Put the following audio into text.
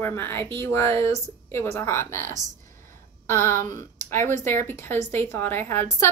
Where my IV was, it was a hot mess. I was there because they thought I had